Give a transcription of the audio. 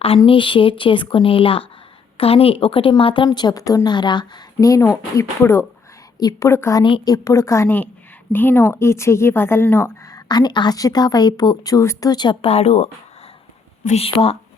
అన్నీ షేర్ చేసుకునేలా. కానీ ఒకటి మాత్రం చెప్తున్నారా, నేను ఇప్పుడు కానీ ఎప్పుడు కానీ నేను ఈ చెయ్యి వదలను అని ఆశ్రిత వైపు చూస్తూ చెప్పాడు విశ్వ.